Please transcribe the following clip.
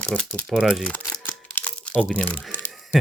Po prostu porazi ogniem.